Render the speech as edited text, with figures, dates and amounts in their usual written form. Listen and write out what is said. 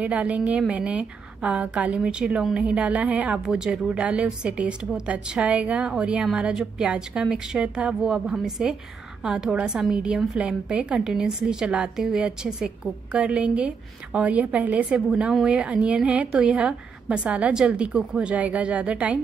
डालेंगे। मैंने काली मिर्ची लौंग नहीं डाला है, आप वो ज़रूर डालें, उससे टेस्ट बहुत अच्छा आएगा। और ये हमारा जो प्याज का मिक्सचर था वो अब हम इसे थोड़ा सा मीडियम फ्लेम पे कंटिन्यूसली चलाते हुए अच्छे से कुक कर लेंगे। और यह पहले से भुना हुए अनियन है तो यह मसाला जल्दी कुक हो जाएगा, ज़्यादा टाइम।